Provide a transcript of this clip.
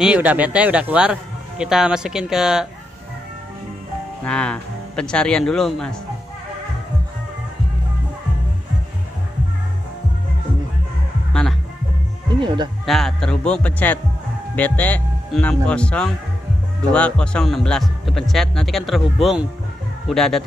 Ini udah BT, udah keluar. Kita masukin ke, nah, pencarian dulu, Mas. Ini. Mana? Ini udah. Nah, terhubung, pencet BT 602016 itu pencet, nanti kan terhubung. Udah ada.